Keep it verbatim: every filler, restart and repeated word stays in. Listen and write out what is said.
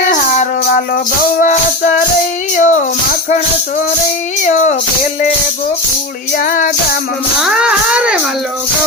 હારો વાલો ગૌવા ચરૈયો, માખણ ચોરૈયો, ખેલે ગોકુળિયા ગામમાં. મારે વાલો.